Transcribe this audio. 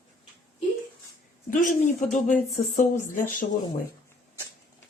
І дуже мені подобається соус для шаурми.